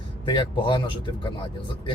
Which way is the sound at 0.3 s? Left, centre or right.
Left.